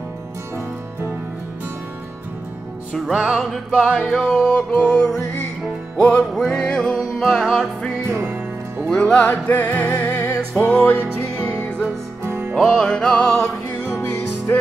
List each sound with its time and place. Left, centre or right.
3.1 s music: centre
3.3 s music: centre
4.4 s music: centre
6.3 s music: centre
7.0 s music: centre
8.1 s music: right
8.8 s music: centre
9.2 s music: left
10.1 s music: left
10.6 s music: centre
12.3 s music: right
12.7 s music: centre
14.5 s music: left